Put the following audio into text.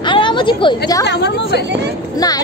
আর আমুজি কই? যাও। আমার মোবাইল না।